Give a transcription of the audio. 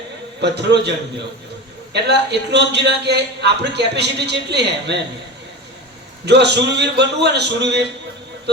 પથરો જન્મ્યો. એટલે એટલું સમજી લો કે આપણી કેપેસિટી કેટલી હે. મેં જો સુરવીર બનવું હોય ને સુરવીર, તો.